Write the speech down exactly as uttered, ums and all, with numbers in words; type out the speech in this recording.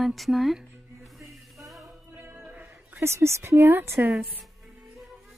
Ninety-nine. Christmas pinatas.